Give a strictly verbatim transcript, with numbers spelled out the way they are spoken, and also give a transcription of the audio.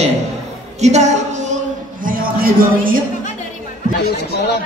Kita hitung hanya waktunya dua menit.